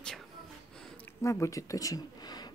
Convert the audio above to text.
Она будет очень